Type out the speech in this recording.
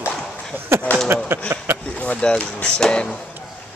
I don't know. My dad's insane.